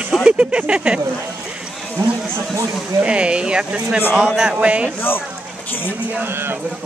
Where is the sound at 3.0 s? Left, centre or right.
Centre.